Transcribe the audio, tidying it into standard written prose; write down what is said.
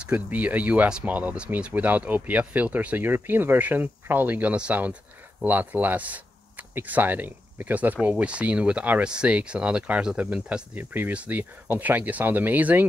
Could be a US model. This means without OPF filter, so European version probably gonna sound a lot less exciting, because that's what we've seen with RS6 and other cars that have been tested here previously. On track, they sound amazing.